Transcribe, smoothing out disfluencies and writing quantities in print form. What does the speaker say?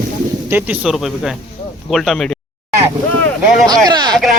3300 रुपये बिकाय गोल्टा मीडियम. 2 रुपये, 11.